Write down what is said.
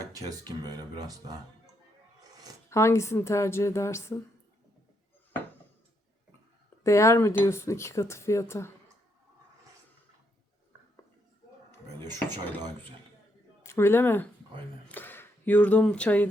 Keskin böyle biraz daha. Hangisini tercih edersin? Değer mi diyorsun iki katı fiyata? Bence şu çay daha güzel. Öyle mi? Aynen. Yurdum çayı.